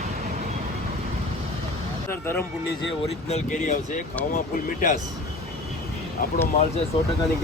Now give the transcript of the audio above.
Sir, ધરમપુરની છે, original કેરી આવશે, ખાવામાં ફૂલ મીઠાશ. આપણો માલ છે 100 ટકાની.